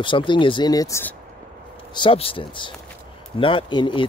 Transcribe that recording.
If something is in its substance, not in